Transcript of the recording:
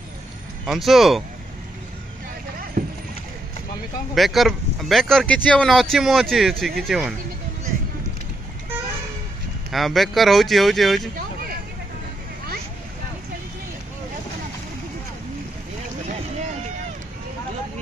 ଅଂଶୁ, ବେକର ବେକର, କିଛି ହବନି, ଅଛି, ମୁଁ ଅଛି, ଅଛି, କିଛି ହବନି। ହଁ, ବେକର ହଉଛି, ହଉଛି, ହଉଛି।